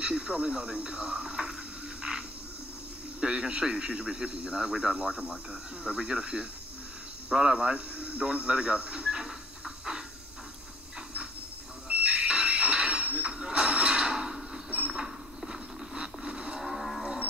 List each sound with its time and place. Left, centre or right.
0.0 s speech: right
2.1 s frog: right
3.2 s speech: right
11.9 s a sound: right
15.4 s a sound: centre
16.6 s livestock: centre